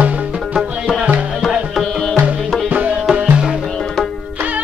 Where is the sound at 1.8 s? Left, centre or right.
Centre.